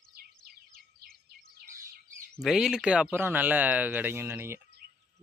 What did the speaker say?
வெயிலுக்கு அப்புறம் நல்லா கிடைக்கும்னு நினைக்கிறேன்.